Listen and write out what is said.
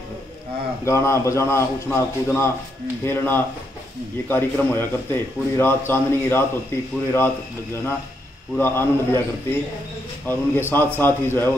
गाना बजाना, उछना कूदना, खेलना, ये कार्यक्रम होया करते। पूरी रात चांदनी की रात होती, पूरी रात जो है ना पूरा आनंद लिया करती। और उनके साथ साथ ही जो है वो।